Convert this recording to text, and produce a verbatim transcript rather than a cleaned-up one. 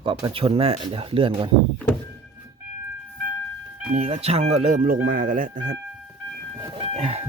กรอบกันชนหน้า เดี๋ยวเลื่อนก่อน นี่ก็ช่างก็เริ่มลงมากันแล้วนะครับ